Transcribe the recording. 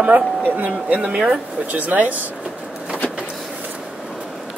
In the mirror, which is nice.